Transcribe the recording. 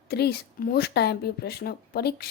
30 most IMP પ્રશ્ન પરીક્ષા.